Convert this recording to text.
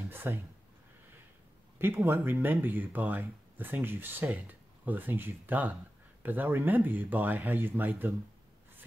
Thing. People won't remember you by the things you've said or the things you've done, but they'll remember you by how you've made them feel.